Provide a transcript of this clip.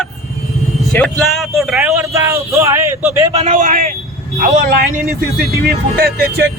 शेवटला तो ड्रायव्हर जो आहे तो बेबनाव आहे. अहो, लाईनीने सीसीटीव्ही फुटेज ते चेक.